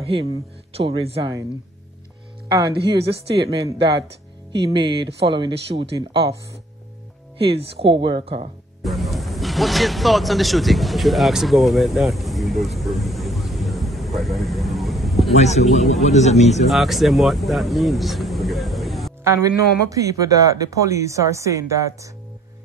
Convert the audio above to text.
Him to resign. And here's a statement that he made following the shooting of his co-worker. What's your thoughts on the shooting? You should ask the government that. Why, sir? What does that mean, sir? Ask them what that means. And we know, my people, that the police are saying that